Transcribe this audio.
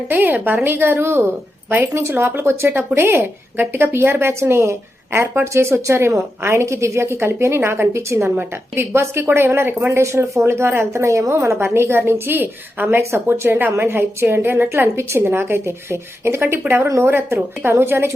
అంటే భరణి గారు బయట నుంచి లోపలికి వచ్చేటప్పుడే గట్టిగా పిఆర్ బ్యాచ్ ని ఏర్పాటు చేసి వచ్చారేమో ఆయనకి దివ్యకి కలిపి అని నాకు అనిపించింది అనమాట. బిగ్ బాస్ కి కూడా ఏమైనా రికమెండేషన్లు ఫోన్ల ద్వారా వెళ్తున్నాయేమో మన భరణి గారి నుంచి, అమ్మాయికి సపోర్ట్ చేయండి, అమ్మాయిని హైప్ చేయండి అన్నట్లు అనిపించింది నాకైతే. ఎందుకంటే ఇప్పుడు ఎవరు నోరెత్తరు, తనూజానే.